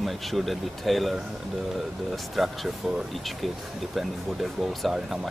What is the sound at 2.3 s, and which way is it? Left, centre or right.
Speech, centre.